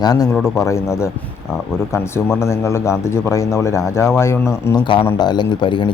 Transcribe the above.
ഞാൻ നിങ്ങളോട് പറയുന്നത്, ഒരു കൺസ്യൂമറിനെ നിങ്ങൾ ഗാന്ധിജി പറയുന്ന പോലെ രാജാവായി ഒന്നും കാണണ്ട, അല്ലെങ്കിൽ പരിഗണിക്കണ്ട.